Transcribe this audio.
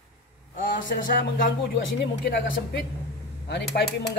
Saya rasa mengganggu juga sini, mungkin agak sempit. Ini piping mengganggu.